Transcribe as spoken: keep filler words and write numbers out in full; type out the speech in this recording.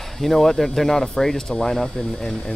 You know what? They're, they're not afraid just to line up and, and, and